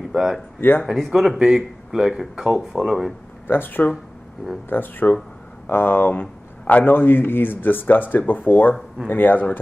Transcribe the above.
Back. Yeah. And he's got a big, like, a cult following. That's true. Yeah. That's true. I know he's discussed it before, and he hasn't.